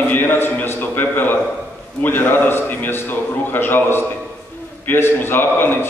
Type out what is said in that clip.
Vijenac umjesto pepela, ulje radosti mjesto ruha žalosti, pjesmu zahvalnicu.